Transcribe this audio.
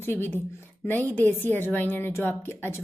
दूसरी विधि, नई देसी अजवाइन यानी जो आपकी अजवाइन।